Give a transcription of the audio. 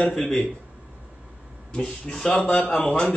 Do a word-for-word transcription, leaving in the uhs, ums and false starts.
في البيت. مش مش شرط ابقى مهندس.